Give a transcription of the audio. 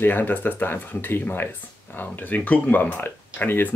Dass das da einfach ein Thema ist. Ja, und deswegen gucken wir mal. Kann ich jetzt